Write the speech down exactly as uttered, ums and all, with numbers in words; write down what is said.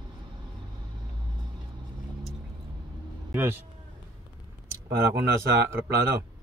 Yes. Para akong nasa aeroplano.